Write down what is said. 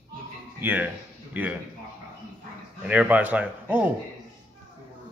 Yeah. And everybody's like, oh.